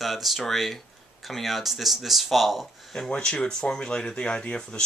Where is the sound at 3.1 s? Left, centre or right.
Centre.